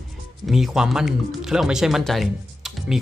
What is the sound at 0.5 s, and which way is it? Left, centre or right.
Speech, centre.